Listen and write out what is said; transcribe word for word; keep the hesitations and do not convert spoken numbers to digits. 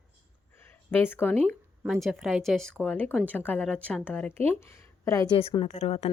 వేసుకొని మంచిగా ఫ్రై చేసుకోవాలి. కొంచెం కలర్ వచ్చేంతవరకు ఫ్రై చేసుకున్న తర్వాత.